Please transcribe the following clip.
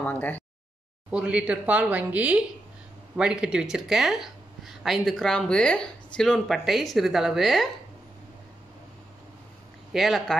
வாங்க. 1 லிட்டர் பால் வாங்கி வடிகட்டி வச்சுருக்கேன். 5 கிராம்பு, சிலோன் பட்டை சிறிதளவு, ஏலக்காய்.